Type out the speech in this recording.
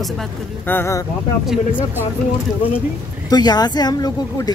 से बात कर रही हूँ। हाँ हाँ, वहाँ पे आपको मिलेंगे पांडु और सोनो नदी। तो यहाँ से हम लोगों को।